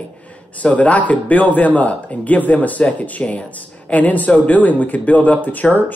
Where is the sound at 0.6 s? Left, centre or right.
Left.